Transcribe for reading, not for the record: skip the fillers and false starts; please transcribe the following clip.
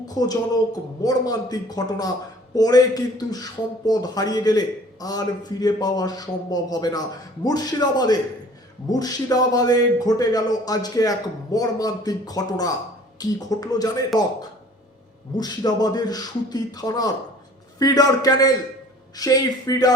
দুঃখজনক মর্মান্তিক ঘটনা। পরে কিন্তু সম্পদ হারিয়ে গেলে আর ফিরে পাওয়া সম্ভব হবে না। মুর্শিদাবাদে ঘটে গেল আজকে এক মর্মান্তিক ঘটনা। কি ঘটলো জানেন? মুর্শিদাবাদের সুতি থানার ফিডার ক্যানেল, সেই ফিডার।